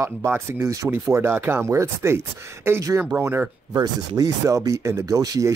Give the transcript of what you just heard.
In BoxingNews24.com, where it states, Adrien Broner versus Lee Selby in negotiation.